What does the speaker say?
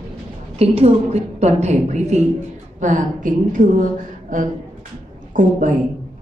Kính thưa toàn thể quý vị và kính thưa cô Bảy.